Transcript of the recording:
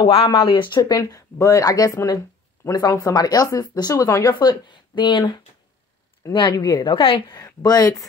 Why Molly is tripping, but I guess when it's on somebody else's, the shoe is on your foot, then now you get it, okay? But